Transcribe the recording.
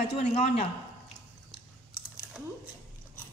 Cà chua này ngon nhở?